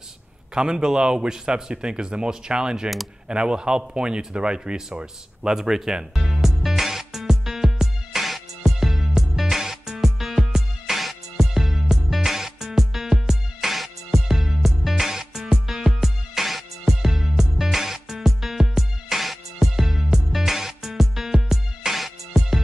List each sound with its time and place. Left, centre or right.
0.6 s a man's voice: centre
3.3 s a sound: right; by 10.4 s centre
10.4 s music: centre